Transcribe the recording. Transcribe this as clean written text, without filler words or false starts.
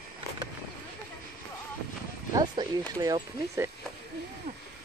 That's not usually open, is it? Yeah.